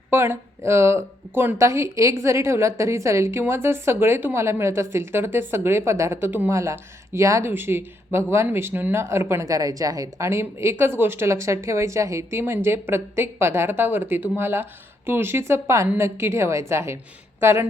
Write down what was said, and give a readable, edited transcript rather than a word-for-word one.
पण कोणताही एक जरी ठेवला तरी चालेल किंवा जर सगळे तुम्हाला मिळत असतील तर ते सगळे पदार्थ तुम्हाला या दिवशी भगवान विष्णूंना अर्पण करायचे आहेत. आणि एकच गोष्ट लक्षात ठेवायची आहे, ती म्हणजे प्रत्येक पदार्थावरती तुम्हाला तुळशीचं पान नक्की ठेवायचं आहे, कारण.